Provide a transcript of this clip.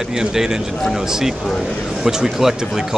IBM Data Engine for NoSQL, which we collectively call